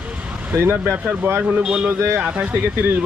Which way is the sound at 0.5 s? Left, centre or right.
Right.